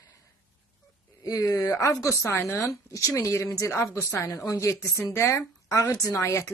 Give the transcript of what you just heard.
Avqust ayının 2020-ci il avqust ayının 17-sində ağır cinayətlər.